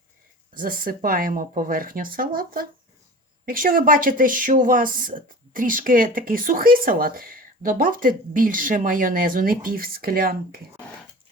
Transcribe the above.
Засипаємо поверхню салата. Якщо ви бачите, що у вас трішки такий сухий салат, добавте більше майонезу, не пів склянки.